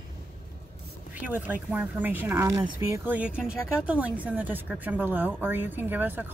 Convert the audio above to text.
If you would like more information on this vehicle, you can check out the links in the description below, or you can give us a call.